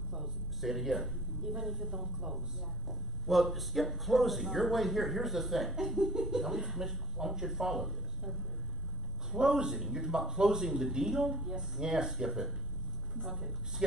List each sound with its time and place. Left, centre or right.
0.2 s a sound: centre
1.6 s speech: centre
3.3 s speech: centre
9.4 s speech: centre